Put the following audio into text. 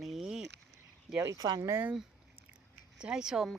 นี้ เดี๋ยวอีกฝั่งหนึ่ง จะให้ชม